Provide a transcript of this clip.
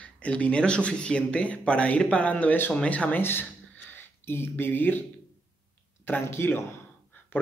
El dinero suficiente para ir pagando eso mes a mes y vivir tranquilo.